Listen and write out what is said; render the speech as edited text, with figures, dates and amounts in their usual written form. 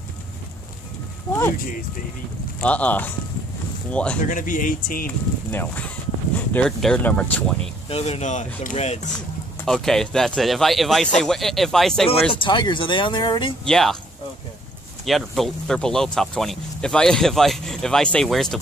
What? Blue Jays, baby. Uh-uh. What? They're gonna be 18. No. They're number 20. No, they're not. The Reds. Okay, that's it. If I say where's What about the Tigers? Are they on there already? Yeah. Okay. Yeah, they're below top 20. If I say where's the